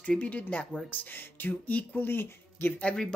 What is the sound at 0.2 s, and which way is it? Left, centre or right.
Speech, left.